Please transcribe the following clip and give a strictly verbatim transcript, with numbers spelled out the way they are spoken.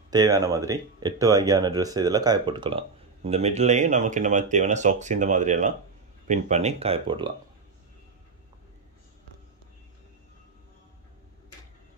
தேவையான மாதிரி எட்டு வகையான ட்ரெஸ் இதில் காய போட்டுக்கலாம். இந்த மிடில்லையும் நமக்கு இந்த மாதிரி தேவையான சாக்ஸ் இந்த மாதிரியெல்லாம் பின் பண்ணி காய போடலாம்.